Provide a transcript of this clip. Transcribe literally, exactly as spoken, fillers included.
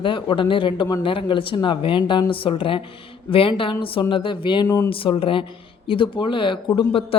உடனே ரெண்டு மணி நேரம் கழித்து நான் வேண்டான்னு சொல்கிறேன், வேண்டான்னு சொன்னதை வேணும்னு சொல்கிறேன். இது போல் குடும்பத்தை.